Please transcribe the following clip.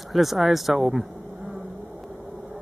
Alles Eis da oben.